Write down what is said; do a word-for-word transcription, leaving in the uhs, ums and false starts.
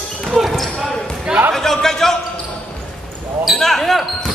繼續繼續，完啦。完啦。